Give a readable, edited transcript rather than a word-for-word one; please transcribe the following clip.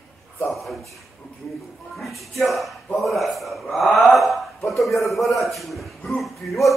Сам фанчи, руки внизу, плечи, тело, поворачивается. Раз, потом я разворачиваю грудь вперед.